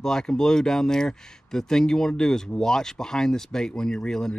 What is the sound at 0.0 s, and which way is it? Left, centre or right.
Speech, centre.